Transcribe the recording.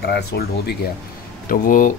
Dryer sold हो भी गया तो वो।